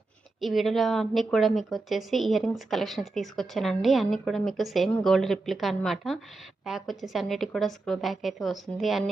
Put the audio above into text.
ఈ వీడియోలో అన్నీ కూడా మీకు వచ్చేసి ear rings collections తీసుకొచ్చానండి. అన్నీ కూడా మీకు same gold replica అనమాట. బ్యాక్ వచ్చేసి అన్నిటి కూడా స్క్రూ బ్యాక్ అయితే వస్తుంది. అన్ని.